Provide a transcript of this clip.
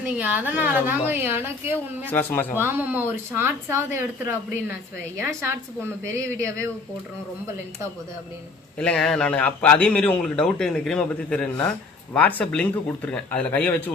நீங்க அதனால தாங்க எனக்கே உண்மையா சும்மா சும்மா சும்மா. வாமாம்மா ஒரு ஷார்ட்ஸாவது எடுத்துரு அப்படின்னு நான் சொல்லுவேன். ஏன் ஷார்ட்ஸ் போடணும், பெரிய வீடியோவே போட்டுரும், ரொம்ப லென்த்தா போகுது அப்படின்னு. இல்லைங்க, நான் அப்போ அதே மாரி உங்களுக்கு டவுட்டு இந்த க்ரீமை பற்றி தெரியணும்னா வாட்ஸ்அப் லிங்க் கொடுத்துருக்கேன். அதில் கையை வச்சு.